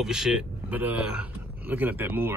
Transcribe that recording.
Shit, but looking at that moon.